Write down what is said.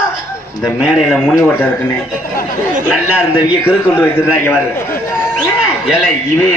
இந்த மேடையில முனி ஓட்டம் இருக்குன்னு நல்லா இருந்தவங்க கிறுக்குண்டு வைத்திருந்தாங்க பாரு. ஏலே இவன்.